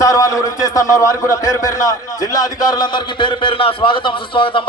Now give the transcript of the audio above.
Sir వాళ్ళు కూడా చేస్తున్నారు. వారికి కూడా పేరు పేరున, జిల్లా అధికారులందరికీ పేరు పేరున స్వాగతం సుస్వాగతం.